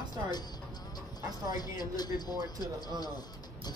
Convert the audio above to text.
I started getting a little bit more into the.